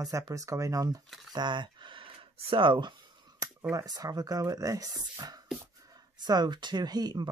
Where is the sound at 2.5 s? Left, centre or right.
Right.